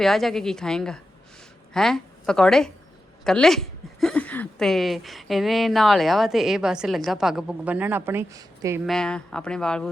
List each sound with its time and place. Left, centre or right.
0.0 s a woman's voice: centre